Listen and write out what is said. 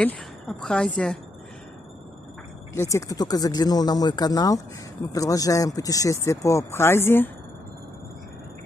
Абхазия. Для тех, кто только заглянул на мой канал, мы продолжаем путешествие по Абхазии.